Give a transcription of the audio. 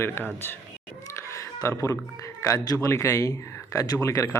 কাজ। তারপর কার্যপালিকার।